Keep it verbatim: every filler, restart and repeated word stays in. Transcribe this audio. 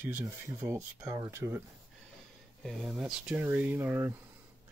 Using a few volts power to it, and that's generating our